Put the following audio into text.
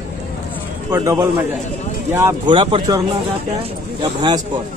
पर डबल मजा है। या आप घोड़ा पर चढ़ना चाहते हैं या भैंस पर।